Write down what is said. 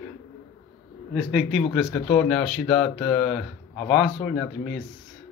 Respectivul crescător ne-a și dat avansul, ne-a trimis.